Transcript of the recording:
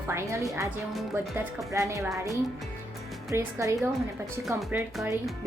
Finally આજે હું બધા જ કપડાને વારી પ્રેસ કરી દઉં અને પછી કમ્પ્લીટ કરી.